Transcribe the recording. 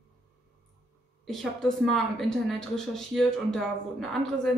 Ich habe das mal im Internet recherchiert und da wurde eine andere